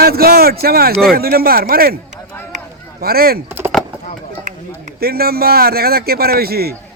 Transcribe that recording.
Good, শাবাশ। দেখেন 2 number, মারেন মারেন। 3 নাম্বার, দেখা যাক কে পারে বেশি।